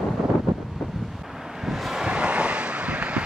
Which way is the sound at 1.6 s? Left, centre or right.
Centre.